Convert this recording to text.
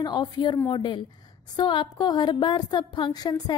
Of your model. So आपको हर बार सब function.